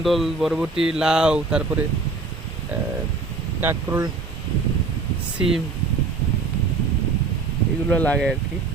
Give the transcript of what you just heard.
বরবটি, লাউ, তারপরে কাঁকরোল, সিম, এগুলো লাগে আর কি।